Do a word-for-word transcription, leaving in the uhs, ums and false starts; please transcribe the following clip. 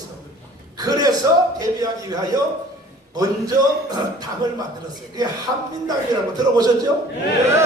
그래서 대비하기 위하여 먼저 당을 만들었어요. 그게 한민당이라고 들어보셨죠? 네.